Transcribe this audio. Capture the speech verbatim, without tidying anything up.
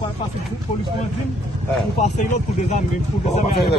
Parce que police m'a dit, pour passer l'autre pour des armes, pour des armes.